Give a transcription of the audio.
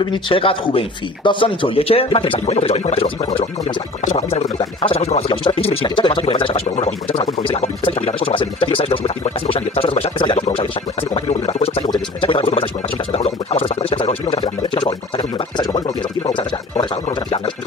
ببینید چقدر خوبه این فیلم. داستان اینطوریه که.